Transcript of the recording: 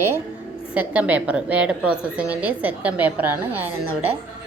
Second paper, word പ്രോസസ്സിങ്ങിന്റെ second പേപ്പറാണ് ഞാനിന്നിവിടെ.